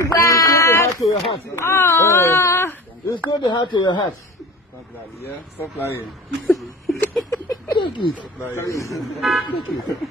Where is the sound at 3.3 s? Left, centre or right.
Left.